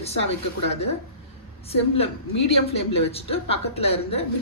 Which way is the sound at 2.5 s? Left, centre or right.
Centre.